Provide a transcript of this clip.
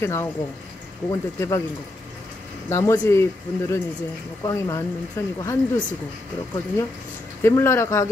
나오고 그건 대박인 거고, 나머지 분들은 이제 뭐 꽝이 많은 편이고 한두 수고 그렇거든요. 데물라라.